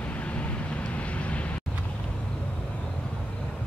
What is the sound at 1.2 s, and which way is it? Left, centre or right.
Vehicle, left.